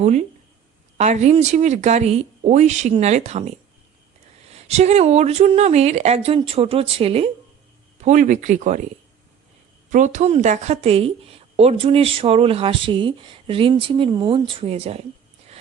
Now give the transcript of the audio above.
ফুল আর রিমঝিমের গাড়ি ওই সিগন্যালে থামে। সেখানে অর্জুন নামের একজন ছোট ছেলে ফুল বিক্রি করে। প্রথম দেখাতেই অর্জুনের সরল হাসি রিমঝিমের মন ছুঁয়ে যায়।